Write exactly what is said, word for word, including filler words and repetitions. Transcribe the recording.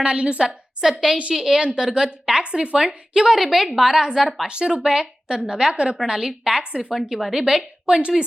प्रणालीनुसार सत्याऐंशी ए अंतर्गत टॅक्स रिफंड किंवा रिबेट बारा हजार पाचशे रुपये, तर नव्या करप्रणालीत टॅक्स रिफंड किंवा रिबेट पंचवीस.